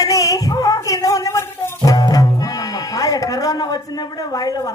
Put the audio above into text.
కింద ఉంది మనకి. పాయ కరోనా వచ్చినప్పుడే వాయిలో.